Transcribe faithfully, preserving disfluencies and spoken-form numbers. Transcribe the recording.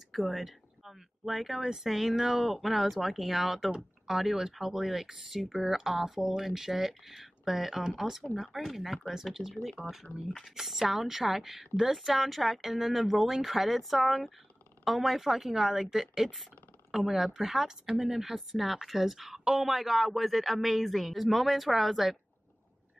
Good. Um, like I was saying though, when I was walking out, the audio was probably like super awful and shit. But um, also I'm not wearing a necklace, which is really odd for me. Soundtrack, the soundtrack, and then the rolling credits song. Oh my fucking god, like the, it's, oh my god, perhaps Eminem has snapped, because oh my god, was it amazing. There's moments where I was like,